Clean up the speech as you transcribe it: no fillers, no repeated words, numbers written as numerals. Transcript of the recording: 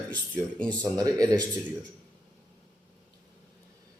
istiyor. İnsanları eleştiriyor.